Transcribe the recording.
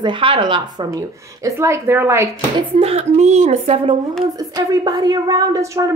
They hide a lot from you. It's like they're like, it's not me, the Seven of Wands. It's everybody around us trying to